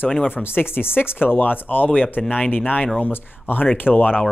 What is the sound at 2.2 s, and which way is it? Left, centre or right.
Speech, left.